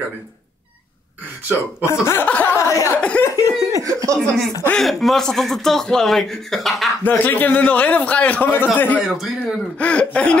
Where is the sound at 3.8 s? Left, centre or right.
Right.